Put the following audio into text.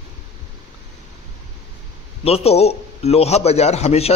दोस्तों, लोहा बाजार हमेशा